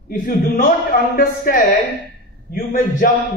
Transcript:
If you do not understand, you may jump.